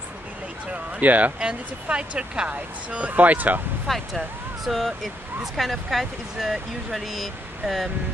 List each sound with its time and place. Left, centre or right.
0.7 s speech: right
3.8 s speech: centre